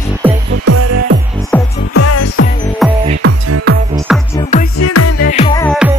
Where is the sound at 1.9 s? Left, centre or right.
Left.